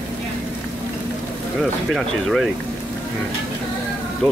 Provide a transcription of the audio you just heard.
The spinach is ready.